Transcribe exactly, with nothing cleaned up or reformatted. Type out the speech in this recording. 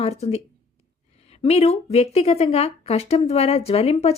మారుతుంది. మీరు వ్యక్తిగతంగా కష్టం ద్వారా జ్వలింప.